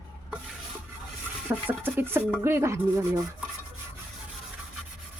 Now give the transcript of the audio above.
चकचकीत सगळी घाण निघाली बघा.